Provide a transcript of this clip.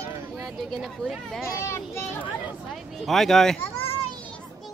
Yeah, they're gonna put it back. Bye, guy.